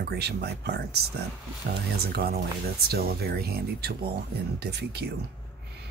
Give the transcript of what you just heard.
Integration by parts. That hasn't gone away. That's still a very handy tool in DiffEq.